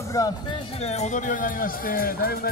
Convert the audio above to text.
がステージで踊るようになりまして、だいぶ。